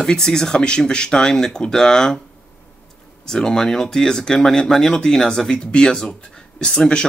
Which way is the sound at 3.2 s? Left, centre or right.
Centre.